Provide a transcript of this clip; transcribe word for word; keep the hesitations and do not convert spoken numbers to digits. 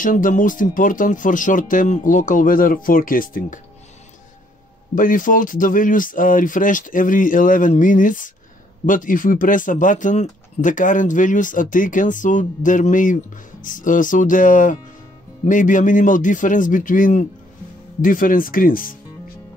The most important for short-term local weather forecasting. By default, the values are refreshed every eleven minutes, but if we press a button, the current values are taken, so there may uh, so there may be a minimal difference between different screens.